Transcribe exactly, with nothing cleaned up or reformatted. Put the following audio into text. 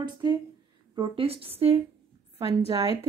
थे, प्रोटिस्ट्स थे, फंजाई थे।